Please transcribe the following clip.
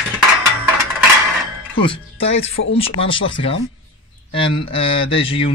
Goed, tijd voor ons om aan de slag te gaan. En deze unit.